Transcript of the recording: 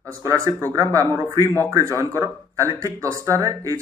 Scholarship programme ବା ଆମର free ମକ୍ରେ join କର। କାଲି ଠିକ୍ 10ଟାରେ ଏଇ।